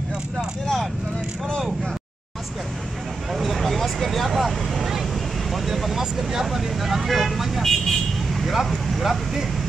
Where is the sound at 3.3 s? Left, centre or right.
Centre.